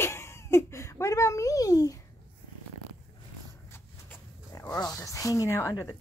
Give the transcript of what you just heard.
What about me? Yeah, we're all just hanging out under the